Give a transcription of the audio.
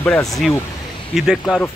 Brasil e declaro.